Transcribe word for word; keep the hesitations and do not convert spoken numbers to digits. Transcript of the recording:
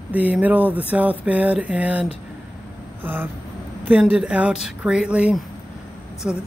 the middle of the south bed and uh, thinned it out greatly so that